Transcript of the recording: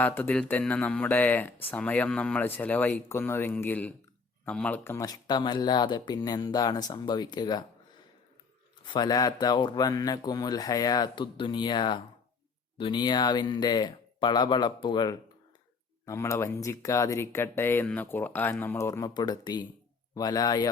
ത്തതിൽ തന്നെ നമ്മുടെ സമയം നമ്മൾ ചെലവഴിക്കുന്നുവെങ്കിൽ നമ്മൾക്ക് നഷ്ടമല്ലാതെ പിന്നെന്താണ് സംഭവിക്കുക? ഫലാ തഗുറന്നകുമുൽ ഹയാത്തുദ് ദുനിയാ, ദുനിയാവിന്റെ പളപളപ്പുകൾ നമ്മളെ വഞ്ചിക്കാതിരിക്കട്ടെ എന്ന് ഖുർആൻ നമ്മൾ ഓർമ്മപ്പെടുത്തി. വലാ.